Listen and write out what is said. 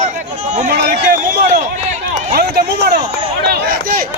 Move ಮಾಡು, ಅದಕ್ಕೆ move ಮಾಡು, ಆಗುತ್ತೆ, ಮೂವ್ ಮಾಡು.